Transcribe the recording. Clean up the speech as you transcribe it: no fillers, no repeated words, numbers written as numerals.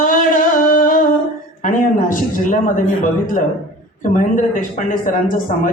आणि या नाशिक जिल्ह्यामध्ये मी बघितलं की महेंद्र देशपांडे सरांचं सामाजिक.